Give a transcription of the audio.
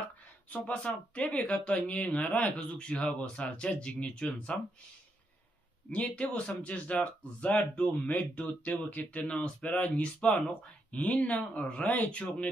སོང་པ་སང་ཏེ་བོའི་ཁ་ཏ་ངས་ང་རང་ཀ་ཟུག་ཞིག་ཧ་གོ་སལ་ཆ་ཅིག་ངས་ཅོ་ཨིན་སམ། ངས་ཏེ་བོ་སམ་ཅེས་རག་ཟ་འགྲོ་མེད་འགྲོ་ཏེ་བོ་ཁེ་ཏེ་ནང་སྤེ་ར་གཉིས་པ་ནོག། ཨིན་ནའང་རང་ངི་ཕྱོགས་ནེ་